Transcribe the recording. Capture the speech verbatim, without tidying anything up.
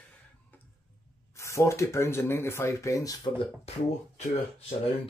forty pounds and ninety-five pence for the Pro Tour Surround.